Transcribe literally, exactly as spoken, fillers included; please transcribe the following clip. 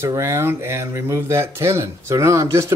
Around and remove that tenon. So now I'm just